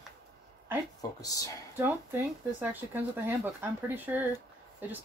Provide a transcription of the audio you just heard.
I focus. Don't think this actually comes with a handbook. I'm pretty sure they just